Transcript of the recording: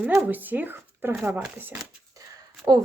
Не в усіх програватися.